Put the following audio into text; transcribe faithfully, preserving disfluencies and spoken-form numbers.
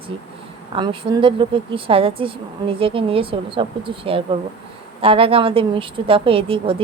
আমি সুন্দর লুকে কী সাজাচ্ছি নিজেকে নিজে সেগুলো সব কিছু শেয়ার করব। তার আগে আমাদের মিষ্টু দেখো এদিক ওদিক।